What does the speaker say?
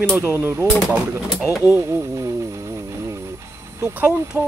스태미너전으로 마무리가. 오오오오오. 또 카운터.